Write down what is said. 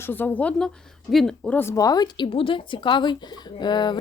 Що завгодно, він розбавить і буде цікавий.